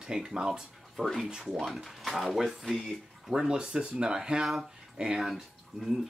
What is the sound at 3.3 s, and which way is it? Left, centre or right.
Speech, centre.